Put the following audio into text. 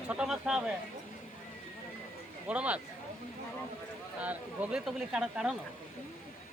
ছোট মাছ খাওয়াবে, বড় মাছ আর গগলি টগলি কাটানো।